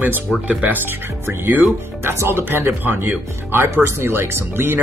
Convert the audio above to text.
Work the best for you. That's all dependent upon you. I personally like some leaner.